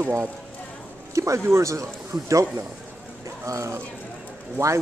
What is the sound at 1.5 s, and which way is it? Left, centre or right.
Speech, right.